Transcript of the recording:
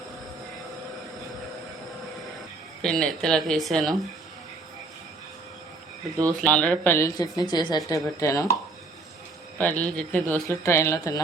పిండి అయితే ఇలా తీసాను. దోశలు ఆల్రెడీ పల్లీల చట్నీ చేసి అట్టే పెట్టాను. పల్లీల చట్నీ దోశలు ట్రైన్లో తిన్నాం.